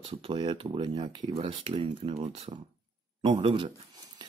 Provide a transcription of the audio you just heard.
Co to je? To bude nějaký wrestling nebo co? No, dobře.